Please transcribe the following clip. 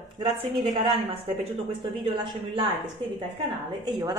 Grazie mille cara anima, se ti è piaciuto questo video lasciami un like, iscriviti al canale e io vado.